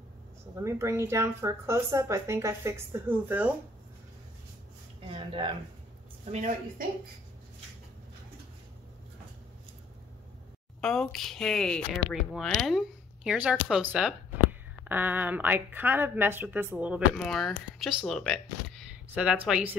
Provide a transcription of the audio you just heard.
So let me bring you down for a close-up. I think I fixed the Whoville. And let me know what you think. Okay, everyone, here's our close-up. I kind of messed with this a little bit more, just a little bit. So that's why you see